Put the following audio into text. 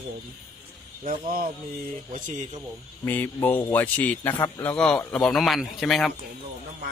ผม แล้วก็มีหัวฉีดครับผม มีโบหัวฉีดนะครับ แล้วก็ระบบน้ำมันใช่ไหมครับ ผมระบบน้ำมัน